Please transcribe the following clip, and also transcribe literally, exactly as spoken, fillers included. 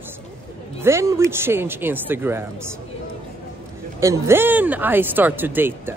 Then we change Instagrams. And then I start to date them.